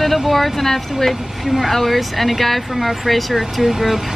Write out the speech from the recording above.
A little bored and I have to wait a few more hours, and a guy from our Fraser tour group